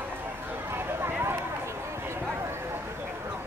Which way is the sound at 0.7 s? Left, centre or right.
Right.